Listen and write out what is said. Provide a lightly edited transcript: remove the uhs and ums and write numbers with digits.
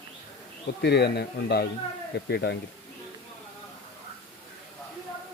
ഒത്തിരി തന്നെ ഉണ്ടാകും ഗപ്പി ടാങ്കിൽ.